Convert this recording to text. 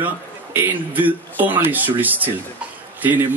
En vidunderlig solist til. Det er nemlig.